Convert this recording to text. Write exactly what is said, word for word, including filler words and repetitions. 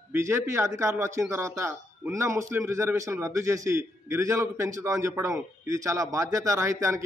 BJP అధికారులు వచ్చిన తర్వాత ఉన్న ముస్లిం రిజర్వేషన్ రద్దు చేసి గిరిజనులకు పెంచుతామని చెప్పడం ఇది చాలా బాధ్యత రాహిత్యానికి.